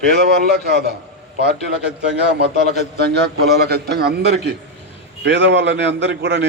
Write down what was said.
పేదవాళ్ళ కాదా, పార్టీలకు అతీతంగా, మతాలకు అతీతంగా, కులాలకు అతీతంగా అందరికీ పేదవాళ్ళని అందరికీ కూడా.